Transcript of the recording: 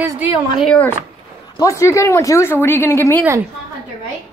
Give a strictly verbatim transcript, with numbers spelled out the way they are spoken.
His deal, not yours. Plus, you're getting one too, so what are you gonna give me then? Hunter, right?